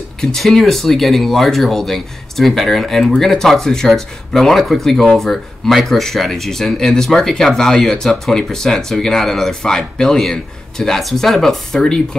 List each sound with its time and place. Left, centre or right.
0.2 s speech: centre